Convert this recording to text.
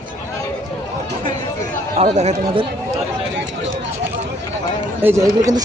আরও দেখাই তোমাদের। এই যে এগুলো কিন্তু।